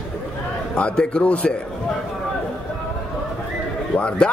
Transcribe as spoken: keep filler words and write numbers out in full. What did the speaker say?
Ate Cruze. Guarda.